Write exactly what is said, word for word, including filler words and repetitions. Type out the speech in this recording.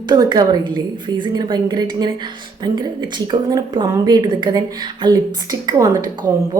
നിൽക്കാൻ പറയില്ലേ, ഫേസ് ഇങ്ങനെ ഭയങ്കരമായിട്ട് ഇങ്ങനെ ഭയങ്കര ചീക്കൊക്കെ ഇങ്ങനെ പ്ലംബി ആയിട്ട് നിൽക്കുക. Then ആ ലിപ്സ്റ്റിക്ക് വന്നിട്ട് കോംബോ.